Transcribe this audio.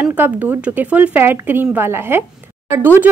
1 cup दूध जो कि full fat cream वाला है। और दूध जो